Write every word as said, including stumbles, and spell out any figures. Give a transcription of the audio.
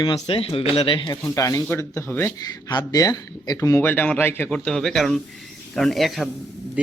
আছে, ওইগুলারে এখন টার্নিং করে দিতে হবে হাত দিয়ে। একটু মোবাইলটা আমার রাইখা করতে হবে, কারণ কারণ এক হাত দিয়ে।